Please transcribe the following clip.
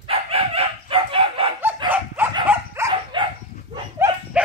(no speech)